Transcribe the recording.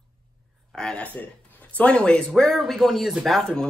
All right, that's it. So anyways, where are we going to use the bathroom when